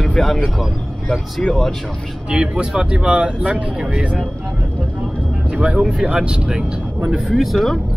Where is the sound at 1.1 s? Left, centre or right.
Centre.